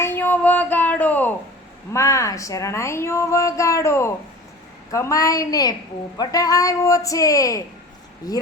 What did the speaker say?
વગાડો, માં શરણાઈઓ વગાડો, કમાઈને પોપટ આવ્યો છે.